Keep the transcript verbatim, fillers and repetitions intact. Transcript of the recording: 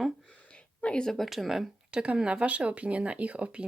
No i zobaczymy. Czekam na Wasze opinie, na ich opinie.